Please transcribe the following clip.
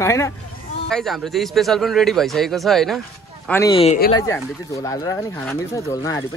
होइन। गाइज, हाम्रो चाहिँ स्पेसल पनि रेडी भइसकेको छ होइन। अनि यसलाई चाहिँ हामीले चाहिँ झोल हालेर पनि खान मिल्छ, झोल नहाले पनि।